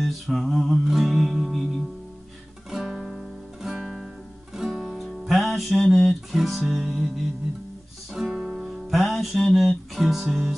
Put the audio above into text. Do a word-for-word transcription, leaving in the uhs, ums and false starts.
From me. Passionate kisses, passionate kisses.